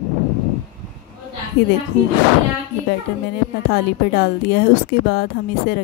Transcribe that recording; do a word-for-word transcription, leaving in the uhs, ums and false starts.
ये देखो, ये बैटर मैंने अपना थाली पे डाल दिया है। उसके बाद हम इसे।